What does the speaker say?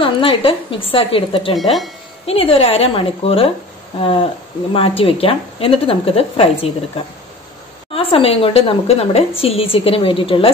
നന്നായിട്ട് മിക്സാക്കി എടുത്തിട്ടുണ്ട്. ഇനി ഇതൊരു അരമണിക്കൂർ മാറ്റി വെക്കാം. എന്നിട്ട് നമുക്കിത് ഫ്രൈ ചെയ്തെടുക്കാം. ആ സമയം കൊണ്ട് നമുക്ക് നമ്മുടെ ചില്ലി ചിക്കന് വേണ്ടിയിട്ടുള്ള